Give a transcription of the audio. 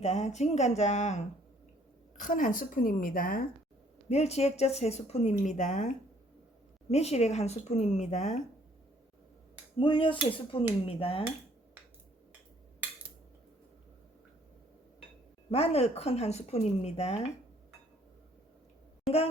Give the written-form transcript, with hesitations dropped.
진간장 큰 한 스푼입니다. 멸치액젓 3스푼입니다. 매실액 1스푼입니다. 물엿 3스푼입니다. 마늘 큰 1스푼입니다.